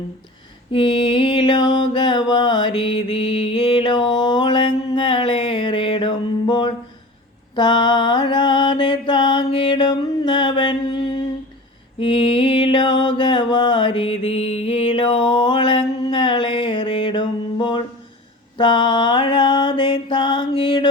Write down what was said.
ഈ ലോകവാരിധിയിലോളങ്ങളേറിടുമ്പോൾ താഴാതെ താങ്ങിടുന്നവൻ. ഈ ലോകവാരിധിയിലോളങ്ങളേറിടുമ്പോൾ താഴാതെ താങ്ങിടുന്നവൻ.